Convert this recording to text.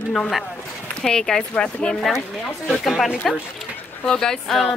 Known that. Hey guys, we're at the game now with Campanita. Hello guys.